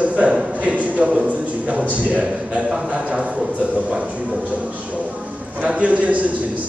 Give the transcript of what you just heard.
份可以去跟文资局要钱，来帮大家做整个馆区的整修。那第二件事情是。